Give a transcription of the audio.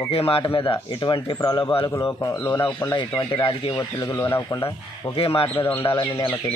ఒకే మాట మీద ఎటువంటి ప్రలోభాలకు లోనవ్వకుండా, ఎటువంటి రాజకీయ ఒత్తిళ్లకు లోనవ్వకుండా ఒకే మాట మీద ఉండాలని నేను.